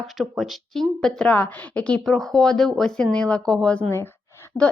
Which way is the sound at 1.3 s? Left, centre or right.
Left.